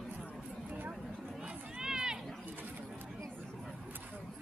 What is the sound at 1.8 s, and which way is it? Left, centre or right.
Run, centre.